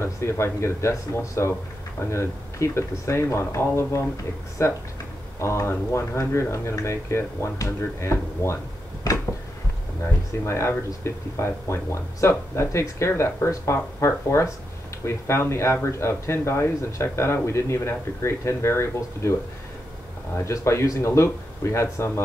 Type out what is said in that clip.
To see if I can get a decimal, so I'm going to keep it the same on all of them except on 100 I'm going to make it 101. And now you see my average is 55.1. So that takes care of that first part for us. We found the average of 10 values, and check that out. We didn't even have to create 10 variables to do it. Just by using a loop, we had some